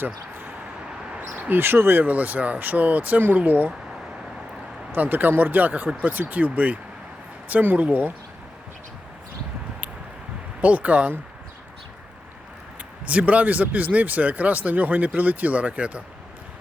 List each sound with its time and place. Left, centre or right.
0.0 s speech: right
4.9 s speech: right
10.6 s speech: right
13.1 s speech: right